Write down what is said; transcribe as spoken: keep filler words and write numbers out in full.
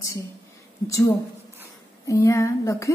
છે. જુઓ, અહીંયા લખ્યું.